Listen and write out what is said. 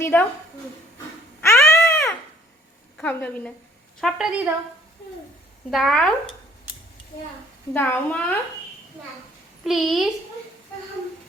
দিয়ে দাও। আ খাবি না, সবটা দিয়ে দাও। দাও দাও মা, প্লিজ।